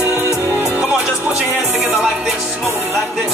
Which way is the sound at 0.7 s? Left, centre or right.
Centre.